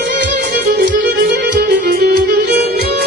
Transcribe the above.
(no speech)